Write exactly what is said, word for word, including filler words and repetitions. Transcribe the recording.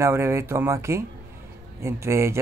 Una breve toma aquí, entre ellas.